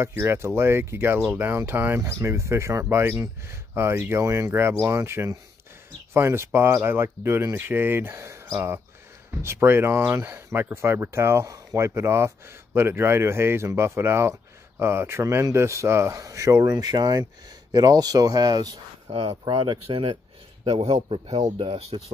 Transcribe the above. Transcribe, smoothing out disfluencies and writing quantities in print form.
You're at the lake, you got a little downtime, maybe the fish aren't biting. You go in, grab lunch, and find a spot. I like to do it in the shade. Spray it on, microfiber towel, wipe it off, let it dry to a haze and buff it out. Tremendous showroom shine. It also has products in it that will help repel dust. It's